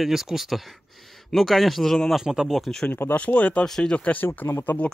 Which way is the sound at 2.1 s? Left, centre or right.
Centre.